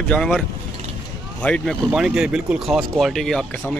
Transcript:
जानवर हाइट में कुर्बानी के लिए बिल्कुल ख़ास क्वालिटी के आपके सामने।